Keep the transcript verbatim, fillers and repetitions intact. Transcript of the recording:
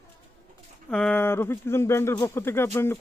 Rafiq pigeon ব্র্যান্ডের পক্ষ থেকে আপনার।